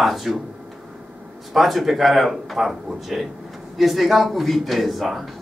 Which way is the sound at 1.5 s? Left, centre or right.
Centre.